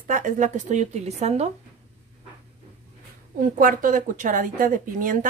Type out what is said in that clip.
Esta es la que estoy utilizando. Un cuarto de cucharadita de pimienta.